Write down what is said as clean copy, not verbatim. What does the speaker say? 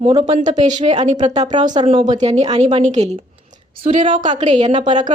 मोरोपंत पेशवे आणि प्रतापराव सरनोबत यांनी आणीबाणी केली. सूर्यराव काकडे यांना पराक्रम.